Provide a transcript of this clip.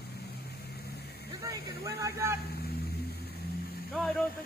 You think you can win like that? No, I don't think.